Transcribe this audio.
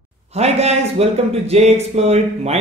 Hi guys, welcome to J Exploit. My